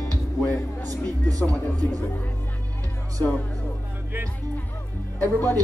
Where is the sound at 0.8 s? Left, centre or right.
Right.